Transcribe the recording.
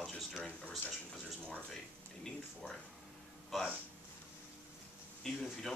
Colleges during a recession because there's more of a need for it. But even if you don't